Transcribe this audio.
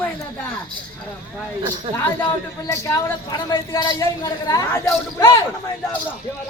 ராஜா விட்டு பிள்ளை கேவல பணம் வைத்துக்காரா ஏன் கிடக்குறா? ராஜா விட்டு பிள்ளை பணமா இருந்தா. இவன்.